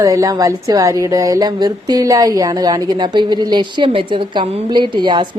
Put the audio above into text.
അതെല്ലാം വലിച്ചു വാരിയിടുക, എല്ലാം വൃത്തിയിലായിയാണ് കാണിക്കുന്നത്. അപ്പോൾ ഇവർ ലക്ഷ്യം വെച്ചത് കംപ്ലീറ്റ്.